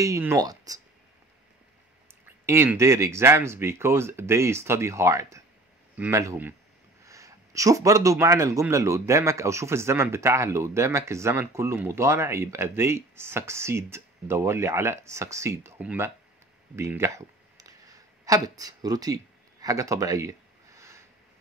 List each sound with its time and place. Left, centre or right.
0.0 s speech: centre
2.2 s speech: centre
16.7 s clicking: centre